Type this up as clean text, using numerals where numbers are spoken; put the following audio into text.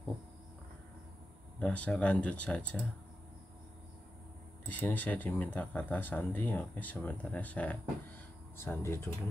Udah, saya lanjut saja. Di sini saya diminta kata sandi. Oke, sebentar ya, saya sandi dulu.